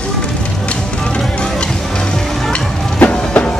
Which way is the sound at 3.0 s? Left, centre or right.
Left.